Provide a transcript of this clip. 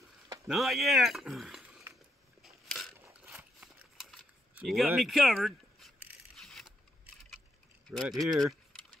Not yet. So you got me covered. Right here.